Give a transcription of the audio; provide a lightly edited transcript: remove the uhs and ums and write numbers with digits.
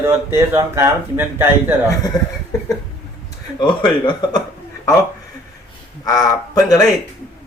โดดเตะสองขามันสิแม่นไก่ซะดอก โอ้ยเนาะเอา เพิ่นก็เลย